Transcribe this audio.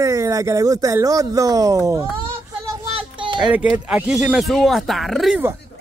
La que le gusta el lodo. Que aquí sí me subo hasta arriba.